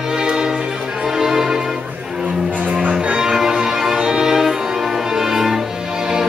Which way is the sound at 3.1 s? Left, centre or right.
Centre.